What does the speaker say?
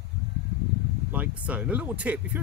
Like so. And a little tip, if you're